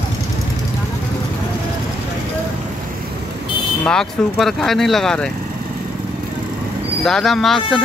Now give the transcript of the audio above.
Mask ऊपर काहे नहीं लगा रहे दादा? मास्क।